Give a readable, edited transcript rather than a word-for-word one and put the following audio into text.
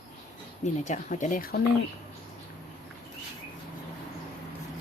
นี่นะเจ้า เฮาจะได้ข้าวนึ่ง